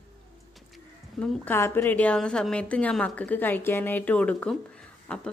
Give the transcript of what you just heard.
അപ്പം കാപ്പി റെഡിയാവുന്ന സമയത്ത് ഞാൻ മക്കൾക്ക് കഴിക്കാനായിട്ട് കൊടുക്കും. അപ്പം.